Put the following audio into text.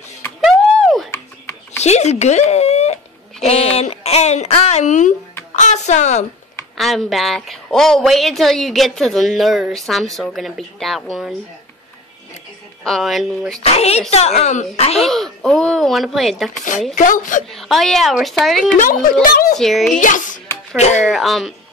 No! She's good. And I'm awesome. I'm back. Oh, wait until you get to the nurse. I'm so gonna beat that one. Oh, and we're starting. I hate the I hate. Oh, I want to play a Duck's Life. Go. Oh yeah, we're starting a new series. Yes. For.